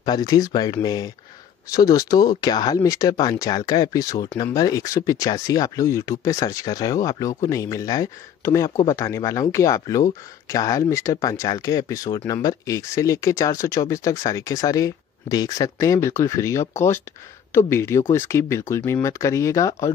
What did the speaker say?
परिधि's world में। सो दोस्तों, क्या हाल मिस्टर पांचाल का एपिसोड नंबर 185 आप लोग यूट्यूब पे सर्च कर रहे हो, आप लोगों को नहीं मिल रहा है, तो मैं आपको बताने वाला हूं कि आप लोग क्या हाल मिस्टर पांचाल के एपिसोड नंबर 1 से लेकर 424 तक सारे के सारे देख सकते हैं बिल्कुल free of cost. तो वीडियो को स्किप बिल्कुल भी मत करिएगा और।